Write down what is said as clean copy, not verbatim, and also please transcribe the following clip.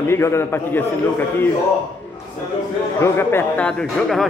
Amigo jogando a partida de sinuca aqui. Jogo apertado, jogo.